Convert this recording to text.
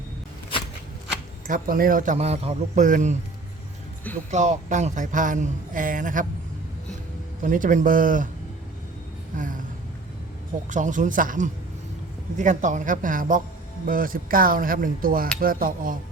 ครับตอนนี้เราจะมาถอดลูกปืน ลูกรอกตั้งสายพานแอร์นะครับ ตัวนี้จะเป็นเบอร์6203วิธีการต่อนะครับหาบล็อกเบอร์ 19 นะครับ 1 ตัวเพื่อตอกออก